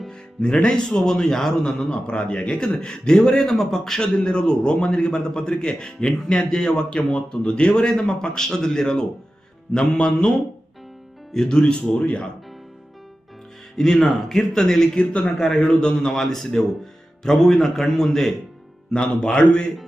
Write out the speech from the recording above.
ನಿರ್ಣಯಿಸುವವನು ಯಾರು ನನ್ನನ್ನು ಅಪರಾಧಿಯಾಗಿ? ಯಾಕಂದ್ರೆ ದೇವರೇ ನಮ್ಮ ಪಕ್ಷದಲ್ಲಿರಲು, ರೋಮನರಿಗೆ ಬರೆದ ಪತ್ರಿಕೆ 8ನೇ ಅಧ್ಯಾಯ ವಾಕ್ಯ 31, ದೇವರೇ ನಮ್ಮ ಪಕ್ಷದಲ್ಲಿರಲು ನಮ್ಮನ್ನು ಎದುರಿಸುವವರು ಯಾರು? ಇನ್ನಿನ ಕೀರ್ತನೆಯಲ್ಲಿ ಕೀರ್ತನಕಾರ ಹೇಳುವುದನ್ನು ನಾವು ಆಲಿಸಿದೆವು. ಪ್ರಭುವಿನ ಕಣ್ಮುಂದೆ ನಾನು ಬಾಳುವೆ.